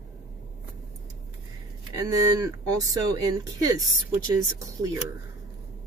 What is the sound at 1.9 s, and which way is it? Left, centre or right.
Speech, centre.